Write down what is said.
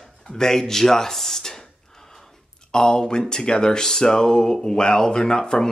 They just all went together so well. They're not from